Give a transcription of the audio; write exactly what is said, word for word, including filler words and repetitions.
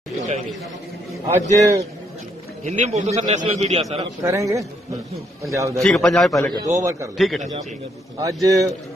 आज हिंदी में बोलते sir, national media sir. करेंगे पंजाब। ठीक है, पंजाब पहले कर। दो बार कर। ठीक है, ठीक है। ਅੱਜ।